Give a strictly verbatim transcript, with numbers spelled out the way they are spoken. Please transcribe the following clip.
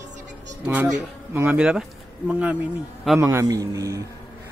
Mengambil mengambil apa? Mengamini. Oh, mengamini.